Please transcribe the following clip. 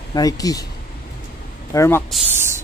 Nike Air Max.